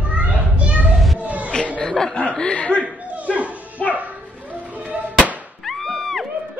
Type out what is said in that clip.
3, 2, 1.